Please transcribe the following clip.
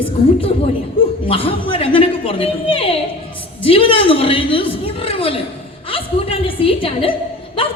Scooter പോലെയാ. മഹാന്മാർ അങ്ങനെയൊക്കെ പറഞ്ഞിട്ടുണ്ട്. ജീവിതം എന്ന് പറയുന്നത് സ്കൂട്ടർ പോലെ. ആ സ്കൂട്ടറിന്റെ സീറ്റാണ്.